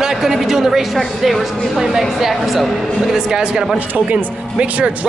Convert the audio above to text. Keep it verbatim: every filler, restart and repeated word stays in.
Not going to be doing the racetrack today. We're just going to be playing Mega Stacker. So look at this, guys. We got a bunch of tokens. Make sure to drop.